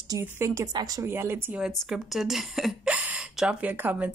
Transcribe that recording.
Do you think it's actual reality or it's scripted? Drop your comments.